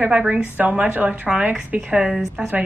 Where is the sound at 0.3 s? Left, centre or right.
Right.